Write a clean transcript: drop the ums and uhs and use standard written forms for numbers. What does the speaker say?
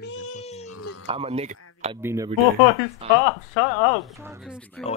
I'm a nigga. I bean every day. Boy, stop! Shut up! Oh.